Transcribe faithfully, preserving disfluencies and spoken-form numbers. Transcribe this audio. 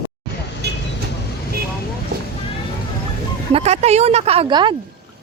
Nakatayo na kaagad.